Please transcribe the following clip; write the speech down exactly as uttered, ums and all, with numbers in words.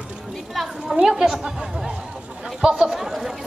Mio piacere. Posso.